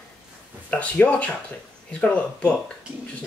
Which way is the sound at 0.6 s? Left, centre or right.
Centre.